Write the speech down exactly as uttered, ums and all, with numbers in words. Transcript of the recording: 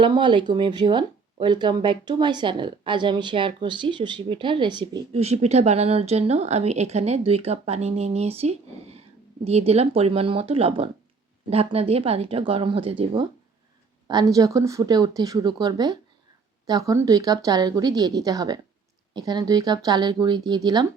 আসসালামু আলাইকুম everyone, welcome back to my channel. আজ আমি শেয়ার করছি চুষি পিঠার রেসিপি। চুষি পিঠা বানানোর জন্য আমি এখানে দুই কাপ পানি নিয়ে নিয়েছি, দিয়ে দিলাম পরিমাণ মতো লবণ। ঢাকনা দিয়ে পানিটা গরম হতে দিব। পানি যখন ফুটে উঠতে শুরু করবে তখন দুই কাপ চালের গুঁড়ি দিয়ে দিতে হবে। এখানে দুই কাপ চালের গুঁড়ি দিয়ে দিলাম।